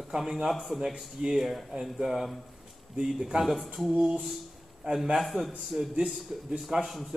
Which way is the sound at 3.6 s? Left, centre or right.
Centre.